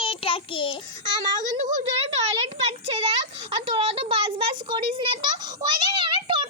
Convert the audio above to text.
এটাকে। আমার কিন্তু খুব জোরে টয়লেট পাচ্ছে দেখ, আর তোরা তো বাস বাস করিস না তো। ওই দেখ একটা।